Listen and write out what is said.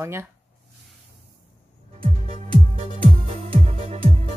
Bác nhé.